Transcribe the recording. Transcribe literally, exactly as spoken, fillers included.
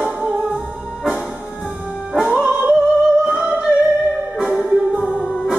Amor, ó lua de mil.